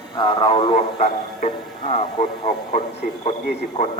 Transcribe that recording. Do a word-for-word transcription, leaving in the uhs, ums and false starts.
เรารวมกันเป็นห้าคนหกคนสิบคนยี่สิบคน